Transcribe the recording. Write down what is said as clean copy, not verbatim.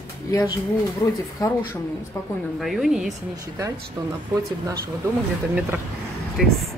Я живу вроде в хорошем, спокойном районе, если не считать, что напротив нашего дома, где-то в метрах